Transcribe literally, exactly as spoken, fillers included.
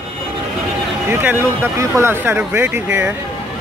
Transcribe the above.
You can look, the people are celebrating here.